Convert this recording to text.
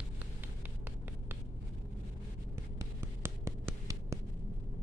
(no speech)